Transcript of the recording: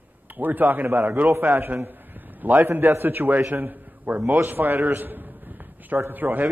We're talking about a good old-fashioned life and death situation where most fighters start to throw heavy.